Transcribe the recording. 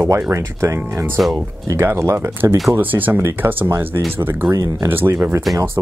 The White Ranger thing, and so you gotta love it. It'd be cool to see somebody customize these with a green and just leave everything else the